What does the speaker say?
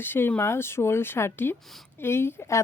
সেই মাছ শোল, ষাটি এই।